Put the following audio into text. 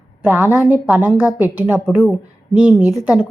ప్రాణాన్ని పణంగా పెట్టినప్పుడు నీ మీద తనకు.